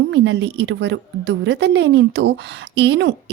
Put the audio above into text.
ರೂಮಿನಲ್ಲಿ ಇರುವರು ದೂರದಲ್ಲೇ ನಿಂತು ಏನು.